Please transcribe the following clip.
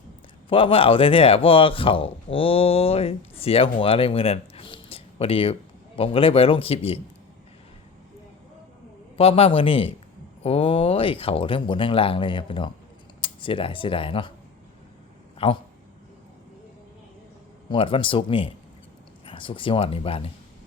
พอมาเอาแท้ๆ บ่เข้า โอ้ย เสียหัวเลยมื้อนั้น พอดีผมก็เลยไปลงคลิปอีก พอมามื้อนี้ โอ้ย เข้าทั้งบนทั้งล่างเลยครับพี่น้อง เสียดาย เสียดายเนาะ เอา งวดวันศุกร์นี่ ศุกร์สิฮอดนี่บาดนี้